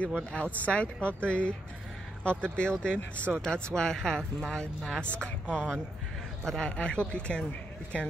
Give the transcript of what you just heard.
Even outside of the building, so that's why I have my mask on. But I hope you can.